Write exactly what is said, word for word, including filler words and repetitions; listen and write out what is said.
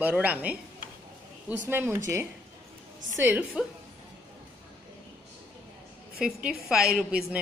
बड़ौदा में, उसमें मुझे सिर्फ fifty five rupees में।